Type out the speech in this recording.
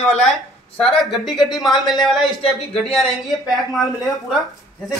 वाला है, सारा गड्डी गड्डी माल मिलने वाला है। इस टाइप की गड्डियां रहेंगी, ये पैक माल मिलेगा पूरा। जैसे।